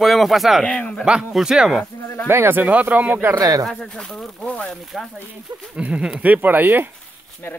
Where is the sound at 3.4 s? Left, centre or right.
Right.